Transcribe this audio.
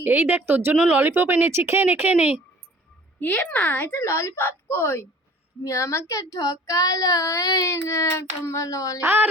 এই দেখ, তোর জন্য ললিপপ এনেছি, খেয়ে নে, খেয়ে নে। এ মা, এটা ললিপপ কই? তুমি আমাকে ঠকালো। এই না তোমার ললিপপ। আর।